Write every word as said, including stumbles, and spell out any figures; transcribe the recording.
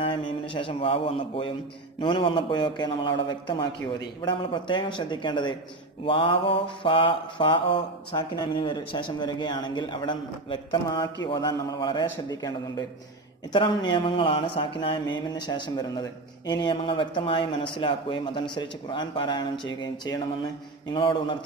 മീമിന് ശേഷം വാവ് വന്നപ്പോഴും നൂന് വന്നപ്പോഴും ഒക്കെ നമ്മളവിടെ വ്യക്തമാക്കി ഓതി. ഇവിടെ നമ്മൾ പ്രത്യേകം ശ്രദ്ധിക്കേണ്ടത് വാവോ ഫാ ഫാ ഓ സാക്കിന മീമിന് ശേഷം വരികയാണെങ്കിൽ അവിടെ വ്യക്തമാക്കി ഓതാൻ നമ്മൾ വളരെ ശ്രദ്ധിക്കേണ്ടതുണ്ട്. ഇത്തരം നിയമങ്ങളാണ് സാക്കിനായ മീമിന് ശേഷം വരുന്നത്. ഈ നിയമങ്ങൾ വ്യക്തമായി മനസ്സിലാക്കുകയും അതനുസരിച്ച് ഖുർആൻ പാരായണം ചെയ്യുകയും ചെയ്യണമെന്ന് നിങ്ങളോട് ഉണർത്തി.